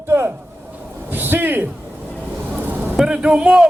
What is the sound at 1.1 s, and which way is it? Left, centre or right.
Speech, right.